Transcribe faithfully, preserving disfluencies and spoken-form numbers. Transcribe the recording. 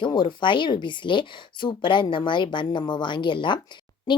ஒரு ஃபைவ் ருபீஸ்லேயே சூப்பராக இந்த மாதிரி பன் நம்ம வாங்கிடலாம். நீங்கள்.